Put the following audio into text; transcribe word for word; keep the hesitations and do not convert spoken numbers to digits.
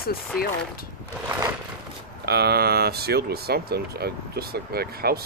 This is sealed. Uh, sealed with something. Uh, just look like house.